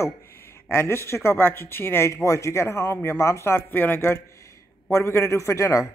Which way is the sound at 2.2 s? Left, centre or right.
Left.